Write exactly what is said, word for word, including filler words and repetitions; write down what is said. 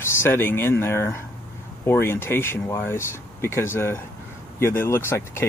Setting in there orientation wise, because uh, you know, it looks like the